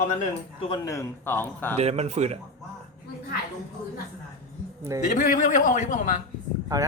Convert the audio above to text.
ร้อมนะหนึ่งทุกคนหนึ่งสองสาม เดี๋ยวมันฝืดอ่ะ มึงถ่ายลงพื้นอ่ะ หนึ่ง เดี๋ยวจะเพิ่งเอามา เอานะ